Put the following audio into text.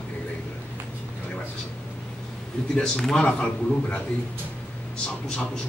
Kira-kira gitu. Yang lewat di situ. Jadi tidak semua Rafale 10 berarti satu-satu.